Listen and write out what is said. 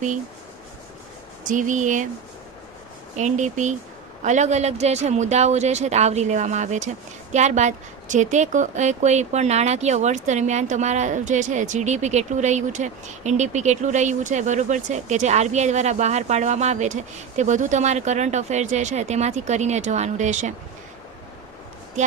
જીવીએ, એનડીપી, અલગ અલગ જે છે મુદ્દાઓ જે છે તે આવરી લેવામાં આવે છે. ત્યારબાદ જે તે કોઈ પણ નાણાકીય વર્ષ દરમિયાન તમારા જે છે જીડીપી કેટલું રહ્યું છે, એનડીપી કેટલું રહ્યું છે, બરોબર છે, કે જે આરબીઆઈ દ્વારા બહાર પાડવામાં આવે છે, તે બધું તમારે કરંટ અફેર જે છે તેમાંથી કરીને જવાનું રહેશે.